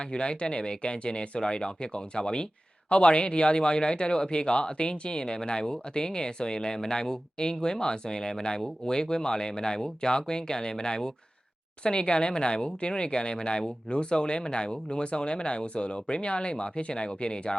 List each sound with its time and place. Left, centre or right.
0.0 s speech: left